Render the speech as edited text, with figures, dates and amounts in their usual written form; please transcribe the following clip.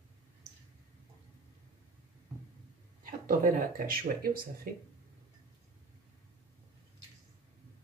نحطو غير هكا عشوائي وصافي.